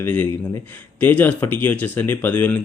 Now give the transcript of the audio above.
అయితే జరిగిందండి. తేజ ఫటికి వచ్చేసండి 10,000 నుంచి.